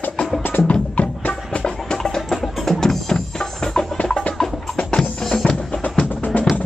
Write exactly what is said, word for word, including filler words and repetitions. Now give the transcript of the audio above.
(no speech)